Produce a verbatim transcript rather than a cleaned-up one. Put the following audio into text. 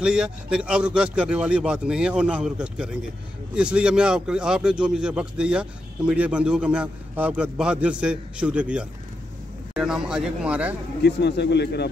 ली है, लेकिन अब रिक्वेस्ट करने वाली बात नहीं है और ना हम रिक्वेस्ट करेंगे। इसलिए मैं आप, आपने जो मुझे वक्त दिया मीडिया बंधुओं का, मैं आपका बहुत दिल से शुक्रिया। मेरा नाम अजय कुमार है। किस समस्या को लेकर आप?